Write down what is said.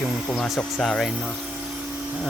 Yung pumasok sa akin, no.